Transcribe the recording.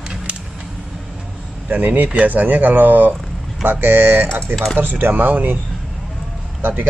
Dan ini biasanya kalau pakai aktivator sudah mau nih. Tadi.